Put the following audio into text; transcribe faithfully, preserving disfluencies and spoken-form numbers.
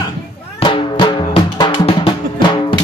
(no speech)